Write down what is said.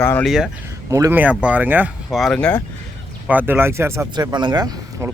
காணொலியை முழுமையாக பாருங்கள், பார்த்து like, share, subscribe பண்ணுங்கள். உங்களுக்கு.